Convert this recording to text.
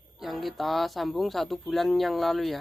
Yang kita sambung 1 bulan yang lalu ya.